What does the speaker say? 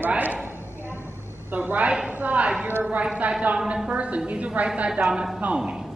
Right? Yeah. The right side, you're a right side dominant person. He's a right side dominant pony.